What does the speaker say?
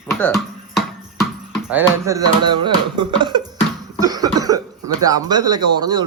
മുട്ട അതിനനുസരിച്ച് അവിടെ അവിടെ മറ്റേ അമ്പലത്തിലൊക്കെ ഉറഞ്ഞു.